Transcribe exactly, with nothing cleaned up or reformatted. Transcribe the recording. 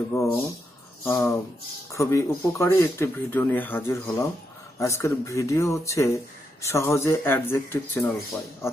এবং খুবই উপকারী একটি ভিডিও নিয়ে হাজির হলাম। আজকের ভিডিও হচ্ছে সহজে অ্যাডজেক্টিভ চেনার উপায়।